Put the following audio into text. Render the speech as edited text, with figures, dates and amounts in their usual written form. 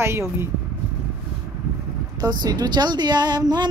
आई होगी। तो स्वीटू चल दिया है अब।